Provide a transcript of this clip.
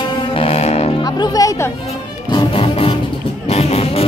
Aproveita.